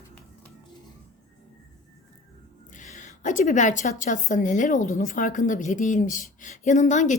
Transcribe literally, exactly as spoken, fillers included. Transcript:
Acı biber çat çatsa neler olduğunun farkında bile değilmiş. Yanından